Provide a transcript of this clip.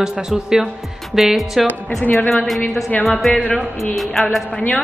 No está sucio. De hecho, el señor de mantenimiento se llama Pedro y habla español.